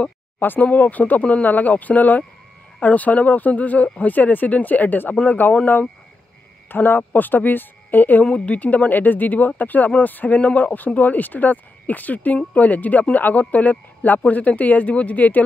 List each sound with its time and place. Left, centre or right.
0.4 s speech: left
6.7 s speech: left